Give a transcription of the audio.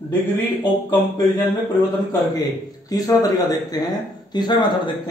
Degree of comparison में परिवर्तन करके। तीसरा तरीका देखते हैं, तीसरा मेथड देखते हैं।